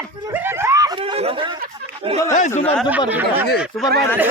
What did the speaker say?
Super, super, super, super.